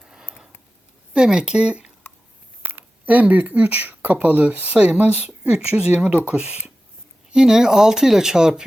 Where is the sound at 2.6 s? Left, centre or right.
Right.